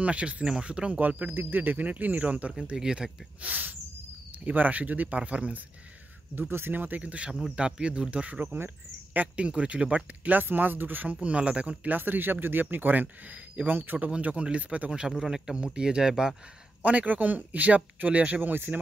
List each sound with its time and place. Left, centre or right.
0.0 s speech: right
2.6 s speech: centre
3.4 s speech: right
6.5 s speech: right
7.0 s speech: right
9.5 s speech: right
10.4 s speech: right
11.1 s speech: right
12.0 s speech: right
13.9 s speech: right
14.9 s speech: centre
16.8 s speech: right
18.5 s speech: right